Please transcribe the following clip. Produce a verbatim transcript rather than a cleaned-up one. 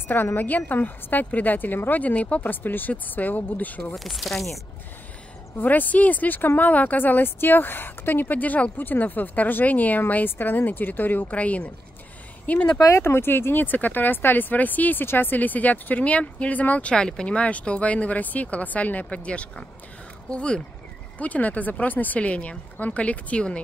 Иностранным агентом, стать предателем Родины и попросту лишиться своего будущего в этой стране. В России слишком мало оказалось тех, кто не поддержал Путина во вторжении моей страны на территорию Украины. Именно поэтому те единицы, которые остались в России, сейчас или сидят в тюрьме, или замолчали, понимая, что у войны в России колоссальная поддержка. Увы, Путин – это запрос населения, он коллективный.